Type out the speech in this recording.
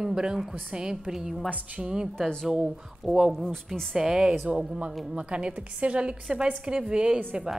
Em branco sempre, e umas tintas ou alguns pincéis ou alguma uma caneta que seja ali que você vai escrever e você vai.